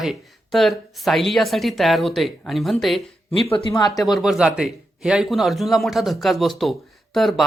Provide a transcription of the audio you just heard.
आहे. तर सायली यासाठी तयार होते आणि म्हणते, मी प्रतिमा आत्याबरोबर जाते. हे ऐकून अर्जुनला मोठा धक्काच बसतो. तर.